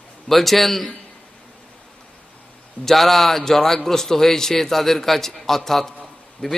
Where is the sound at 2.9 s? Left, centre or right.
Centre.